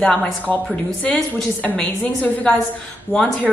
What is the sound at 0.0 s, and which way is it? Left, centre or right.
A woman's voice, centre.